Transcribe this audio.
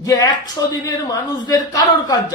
যে 100 দিনের মানুষদের কারোর কাজ।